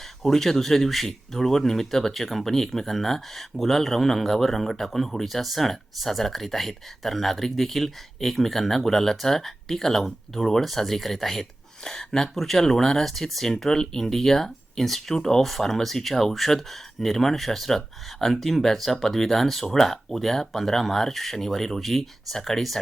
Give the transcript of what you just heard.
होळीच्या दुसऱ्या दिवशी धुळवड निमित्त बच्चे कंपनी एकमेकांना गुलाल राहून अंगावर रंग टाकून होळीचा सण साजरा करीत आहेत, तर नागरिक देखील एकमेकांना गुलालाचा टीका लावून धुळवड साजरी करीत आहेत. नागपूरच्या लोणारा स्थित central India institute of फार्मसीच्या औषध निर्माणशास्त्रात अंतिम बॅचचा पदवीदान सोहळा उद्या 15 मार्च शनिवारी रोजी सकाळी.